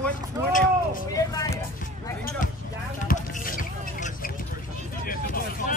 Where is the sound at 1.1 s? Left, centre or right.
Centre.